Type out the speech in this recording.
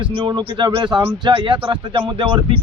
निवडणुकीच्या वेळेस आमच्या याच रस्त्याच्या मुद्द्यावरती.